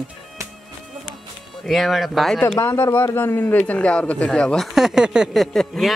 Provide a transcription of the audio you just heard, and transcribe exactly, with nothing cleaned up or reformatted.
यहाँबाट भाइ त बाँदर भएर जन्मिनु रहेछन् क्या अर्कोचोटि अब। यहाँ।